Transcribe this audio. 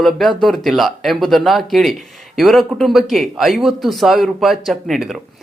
ಸೌಲಭ್ಯ ದೊರೆತಿಲ್ಲ ಎಂಬುದನ್ನ ಕೇಳಿ ಇವರ ಕುಟುಂಬಕ್ಕೆ 50,000 ರೂಪಾಯಿ ಚೆಕ್ ನೀಡಿದರು.